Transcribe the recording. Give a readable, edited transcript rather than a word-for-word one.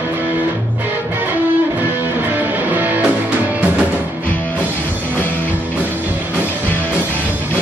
(no speech)